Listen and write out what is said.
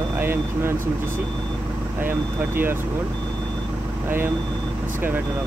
I am Khiman Singh GC. I am 30 years old. I am excavator.